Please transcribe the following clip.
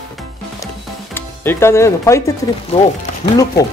일단은 화이트 트리프로 블루폼.